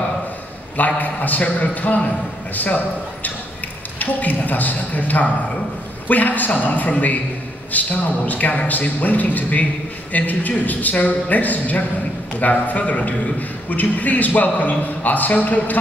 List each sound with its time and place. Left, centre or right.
0.7 s a man's voice: left